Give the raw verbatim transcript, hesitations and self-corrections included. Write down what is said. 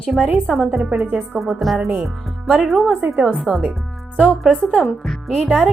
మరీ సమంతని పెళ్లి చేసుకోబోతున్నారని మరి రూమర్స్ అయితే వస్తోంది. సో ప్రస్తుతం ఈ డైరెక్ట్.